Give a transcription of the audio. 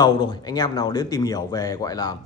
Đầu rồi, anh em nào đến tìm hiểu về gọi là.